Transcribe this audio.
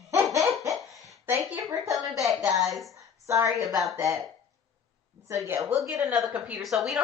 Thank you for coming back, guys. Sorry about that. So yeah, we'll get another computer. So we don't